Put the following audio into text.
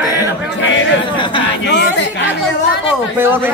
No, me lleva, peor.